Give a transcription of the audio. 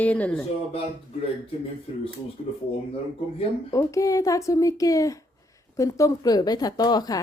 นั่นน่ะ Så jag värmt glögg till min fru som hon skulle få när hon kom hem. โอเค Tack så mycket. เพิ่นต้มเกลือไว้ถ้าต่อค่ะ.